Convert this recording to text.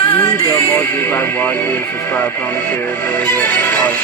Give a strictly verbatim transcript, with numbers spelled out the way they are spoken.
You the most just like watch, video, subscribe, comment, share, all.